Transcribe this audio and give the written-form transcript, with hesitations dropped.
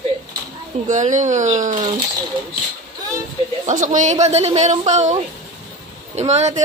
Ang galing ah. Pasok mo yung iba, dali, meron pa oh. May mga natira.